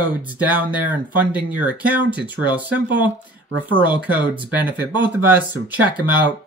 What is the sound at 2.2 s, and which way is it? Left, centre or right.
Speech, centre.